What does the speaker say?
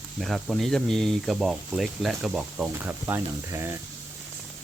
นะครับ ตัวนี้จะมีกระบอกเล็กและกระบอกตรงครับ ป้ายหนังแท้